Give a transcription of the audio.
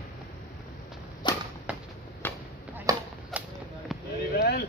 Very well.